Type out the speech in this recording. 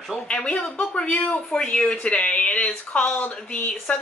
And we have a book review for you today. It is called The